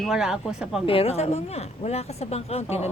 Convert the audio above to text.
Wala ako sa bank account. Pero sa nga, wala ka sa bank account. Oo.